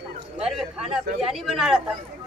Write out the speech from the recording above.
घर में खाना बिरयानी बना रहा था।